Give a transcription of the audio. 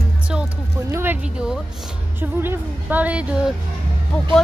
On se retrouve pour une nouvelle vidéo. Je voulais vous parler de pourquoi.